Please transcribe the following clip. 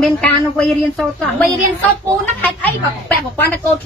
មានការនៅវ័យរៀនសូត្រសោះ វ័យរៀនសូត្រពូហ្នឹងហេតុអីបើពាក់ប្រព័ន្ធតែកូន។